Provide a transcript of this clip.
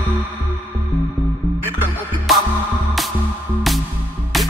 (no speech)